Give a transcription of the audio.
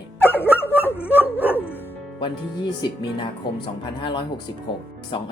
วันที่ 20 มีนาคม 2566 2